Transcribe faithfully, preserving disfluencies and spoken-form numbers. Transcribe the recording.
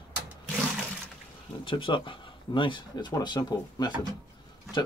And it tips up. Nice. It's what a simple method. Tip.